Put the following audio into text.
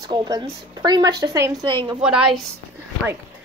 Sculpins. Pretty much the same thing of what I like.